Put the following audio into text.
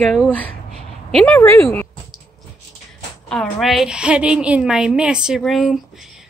Go in my room. Alright, heading in my messy room.